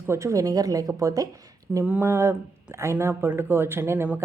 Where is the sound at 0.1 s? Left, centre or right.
Right.